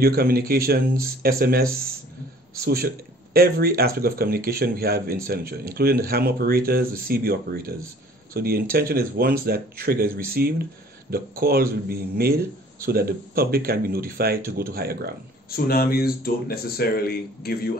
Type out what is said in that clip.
Communications, SMS, social, every aspect of communication we have in St. Lucia, including the ham operators, the CB operators. So the intention is once that trigger is received, the calls will be made so that the public can be notified to go to higher ground. Tsunamis don't necessarily give you